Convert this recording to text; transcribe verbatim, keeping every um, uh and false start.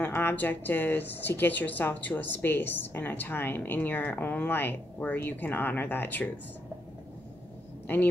The object is to get yourself to a space and a time in your own life where you can honor that truth. And you